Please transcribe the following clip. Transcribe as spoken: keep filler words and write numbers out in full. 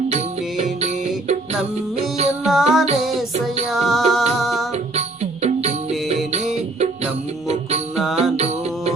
నిన్నేనే నమ్మి ఉన్నానేసయ్యా, నిన్నేనే నమ్ముకున్నాను.